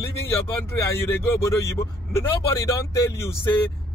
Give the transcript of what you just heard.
Leaving your country and you dey go obodo oyibo. Nobody don tell you say.